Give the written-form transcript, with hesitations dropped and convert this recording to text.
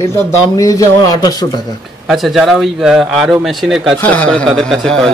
এটার দাম নিয়েছে আমার 2800 টাকা। আচ্ছা, যারা ওই আরো মেশিনের কাজ করে তাদের কাছে পাওয়া।